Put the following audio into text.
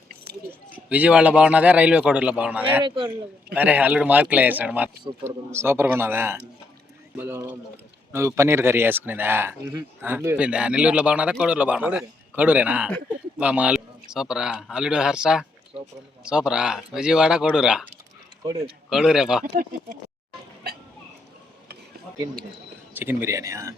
విజయవాడలో బాగున్నదా, రైల్వే కోడూరులో బాగున్నదా? అరే అల్లుడు మార్కులు వేసాడు. సూపర్గా ఉన్నదా? నువ్వు పన్నీర్ కర్రీ వేసుకునేదా? అయిపోయిందా? నెల్లూరులో బాగున్నదా, కోడూరులో బాగున్నదా? కోడూరేనా? బా మా సూపరా. అల్లుడు హర్ష సూపరా? విజయవాడ కోడూరా? కోడూరే బా. చికెన్ బిర్యానీ.